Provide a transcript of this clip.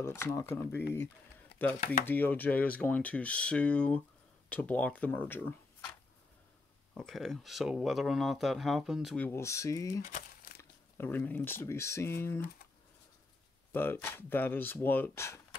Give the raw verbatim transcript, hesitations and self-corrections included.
It's not gonna be that the D O J is going to sue to block the merger. Okay, so whether or not that happens, we will see. It remains to be seen. But that is what